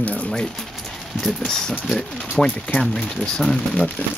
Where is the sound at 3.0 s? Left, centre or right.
Centre.